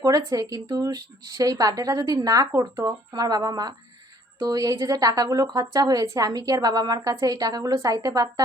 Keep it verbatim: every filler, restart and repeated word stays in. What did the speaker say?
করেছে, কিন্তু সেই বার্থডেটা যদি না করতো আমার বাবা মা, তো এই যে যে টাকাগুলো খরচা হয়েছে, আমি কি আর বাবা মার কাছে এই টাকাগুলো চাইতে পারতাম?